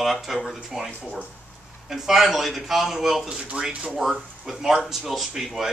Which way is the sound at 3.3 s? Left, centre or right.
Right.